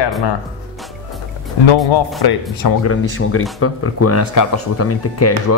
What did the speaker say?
Non offre, diciamo, grandissimo grip, per cui è una scarpa assolutamente casual.